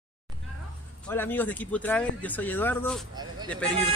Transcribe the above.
Hola amigos de Kipu Travel, yo soy Eduardo de Perú.